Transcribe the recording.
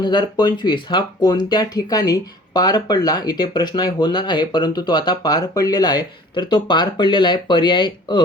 2025 हा कोणत्या ठिकाणी पार पडला? इथे प्रश्न आहे होणार आहे, परंतु तो आता पार पडलेला आहे. तर तो पार पडलेला आहे पर्याय अ.